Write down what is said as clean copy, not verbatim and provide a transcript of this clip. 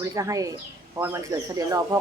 วันนี้ก็ให้พรวันเกิดเขาเดี๋ยวรอพ่อ